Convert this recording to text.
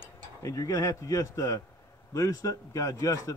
And you're going to have to just loosen it. You got to adjust it.